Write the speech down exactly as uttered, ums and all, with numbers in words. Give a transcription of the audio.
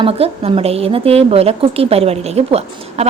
നമുക്ക് നമ്മുടെ എന്നത്തെയും പോലെ കുക്കിംഗ് പരിപാടിയിലേക്ക് പോവാം. അപ്പോൾ.